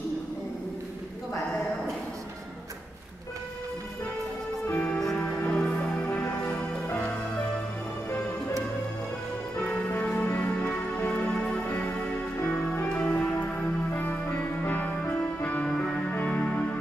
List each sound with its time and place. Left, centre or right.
5.0 s music: centre
9.7 s music: centre
12.4 s music: left
12.8 s music: centre